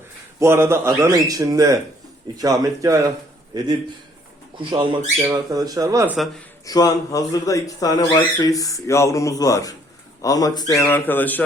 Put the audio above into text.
Bu arada Adana içinde ikametgah edip kuş almak isteyen arkadaşlar varsa şu an hazırda iki tane white face yavrumuz var. Almak isteyen arkadaşlar.